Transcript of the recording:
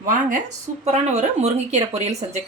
வாங்க, சூப்பரான ஒரு முருங்கைக்கீரை பொரியல் செஞ்சு.